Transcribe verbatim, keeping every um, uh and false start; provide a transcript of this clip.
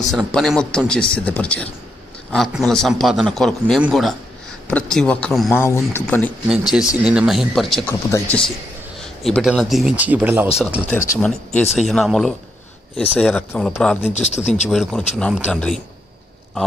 పని మొత్తం చేసి సిద్ధపరిచారు. ఆత్మల సంపాదన కొరకు మేము కూడా ప్రతి ఒక్కరూ మా వంతు పని మేము చేసి నిన్ను మహింపరిచే కృప దయచేసి ఈ బిడ్డలను దీవించి ఈ బిడ్డల అవసరతలు తీర్చమని యేసయ్య నామములో, యేసయ్య రక్తంలో ప్రార్థించి స్తుతించి వేడుకొనుచున్నాము తండ్రి.